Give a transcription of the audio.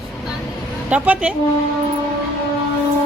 टपत आहे.